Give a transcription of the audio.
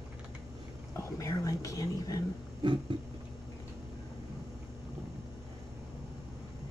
Oh, Marilyn can't even.